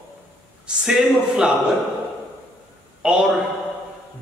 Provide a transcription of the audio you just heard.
same flower or